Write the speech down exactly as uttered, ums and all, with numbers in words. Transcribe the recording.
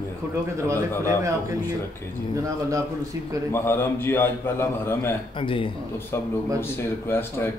खुड्डों के दरवाजे खुले हुए हैं आपके लिए। जनाब, अल्लाह आपको नसीब करे। मुहर्रम जी, आज पहला मुहर्रम है। जी। तो सब लोगों से रिक्वेस्ट है।